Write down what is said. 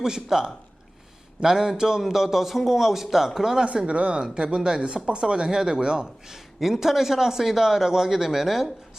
싶다, 나는 좀 더 성공하고 싶다, 그런 학생들은 대부분 다 이제 석박사 과정 해야 되고요. international 학생이다라고 하게 되면은